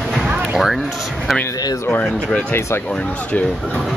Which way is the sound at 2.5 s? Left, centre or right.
Left.